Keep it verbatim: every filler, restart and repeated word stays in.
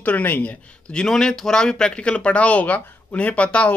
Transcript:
नहीं है। तो जिन्होंने थोड़ा भी प्रैक्टिकल पढ़ा होगा उन्हें पता होगा।